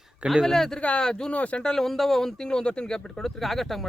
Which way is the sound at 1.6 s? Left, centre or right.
Centre.